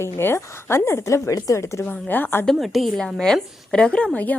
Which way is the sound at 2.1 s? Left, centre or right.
Left.